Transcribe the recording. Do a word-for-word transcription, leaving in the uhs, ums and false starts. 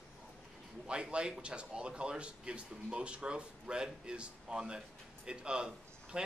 White light, which has all the colors, gives the most growth. Red is on the it. Uh,